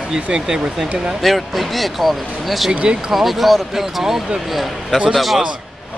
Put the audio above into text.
You think they were thinking that? They did call it initially. They did call They called a penalty. They called the That's what that was?